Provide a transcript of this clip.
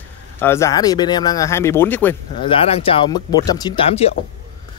Giá thì bên em đang là 24 chứ quên, giá đang chào mức 198 triệu.